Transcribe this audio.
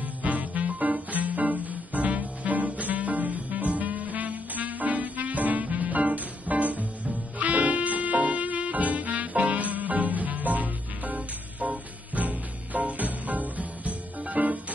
(no speech)